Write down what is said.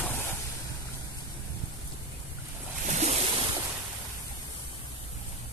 (no speech)